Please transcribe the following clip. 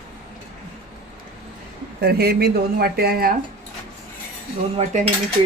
तर हे मी 2 वाट्या, ह्या 2 वाट्या हे मी पीठ.